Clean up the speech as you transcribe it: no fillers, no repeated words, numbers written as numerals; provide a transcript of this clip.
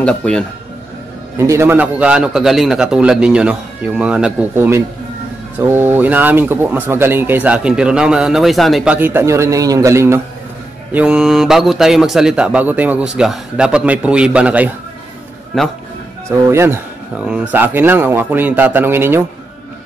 Ko yun. Hindi naman ako gaano kagaling na katulad ninyo, no? Yung mga nagko-comment. So, inaamin ko po, mas magaling kayo sa akin. Pero naway sana ipakita nyo rin ang inyong galing, no? Yung bago tayo magsalita, bago tayo maghusga, dapat may pruweba na kayo, no? So, yan. Ang sa akin lang, kung ako lang yung tatanungin ninyo.